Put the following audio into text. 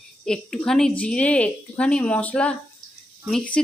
একটুখানি জিরে, একটুখানি মশলা মিক্সি।